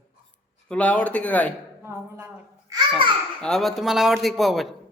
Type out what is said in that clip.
तुला आवडते का काय? हा, मला आवडतं. हा बा, तुम्हाला आवडते का पावभाजी?